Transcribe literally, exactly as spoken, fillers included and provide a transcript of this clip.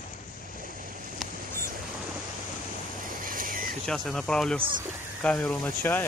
Сейчас я направлю камеру на чаек.